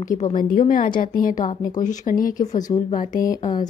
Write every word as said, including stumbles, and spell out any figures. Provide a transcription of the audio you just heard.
की पाबंदियों में आ जाते हैं। तो आपने कोशिश करनी है कि फ़ज़ूल बातें।